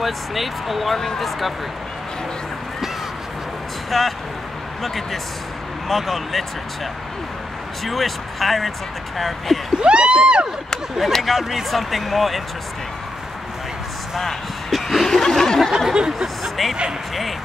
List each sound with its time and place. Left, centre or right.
0.0 s speech: centre
0.9 s speech: centre
3.9 s speech: centre
7.8 s speech: centre
9.8 s a sound: right
11.0 s speech: centre
14.1 s speech: centre
15.0 s a sound: centre
15.9 s a sound: right
16.4 s bow-wow: centre